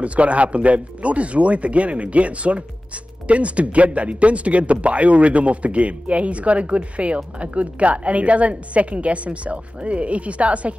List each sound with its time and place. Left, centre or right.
0.0 s speech: right